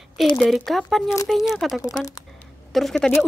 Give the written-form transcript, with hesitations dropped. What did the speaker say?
Dari kapan nyampenya, kataku kan. Terus kata dia,